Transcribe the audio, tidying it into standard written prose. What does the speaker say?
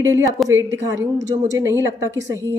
Daily आपको wait दिखा रही हूँ, जो मुझे नहीं लगता कि सही है।